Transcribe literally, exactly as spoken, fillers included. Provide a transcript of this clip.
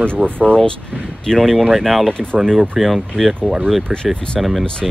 Referrals. Do you know anyone right now looking for a new or pre-owned vehicle? I'd really appreciate if you sent them in to see.